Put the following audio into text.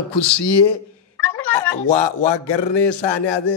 Ku siiye waa garanaysaa ani ade.